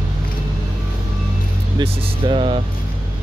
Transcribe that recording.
This is the